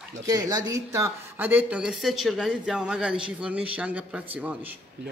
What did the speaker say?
Che la ditta ha detto che se ci organizziamo magari ci fornisce anche a prezzi modici.